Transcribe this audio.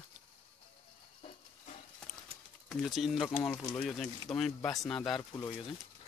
यो चाहिँ इन्द्रकमल फुल हो। यो चाहिँ एकदमै बास्नादार फुल हो यो चाहिँ।